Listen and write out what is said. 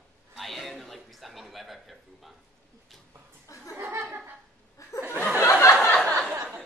A ella no le gusta mi nueva perfuma.